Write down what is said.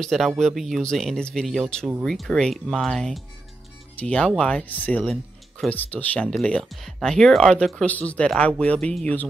That I will be using in this video to recreate my DIY ceiling crystal chandelier. Now here are the crystals that I will be using.